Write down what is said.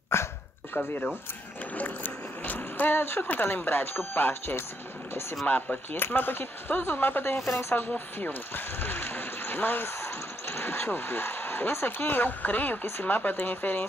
O caveirão. Deixa eu tentar lembrar de que parte é esse mapa aqui. Esse mapa aqui, todos os mapas têm referência a algum filme. Mas, deixa eu ver. Esse aqui, eu creio que esse mapa tem referência.